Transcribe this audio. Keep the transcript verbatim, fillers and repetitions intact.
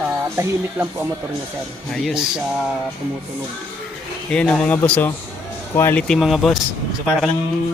Ah, tahimik lang po ang motor niya, sir. Hindi Ayos. po siya tumutunog. Ayan ang mga boss, oh. Quality mga boss. So para ka lang.